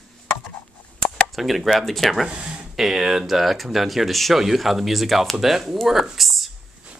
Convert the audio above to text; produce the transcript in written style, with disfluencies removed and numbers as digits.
So I'm going to grab the camera and come down here to show you how the music alphabet works.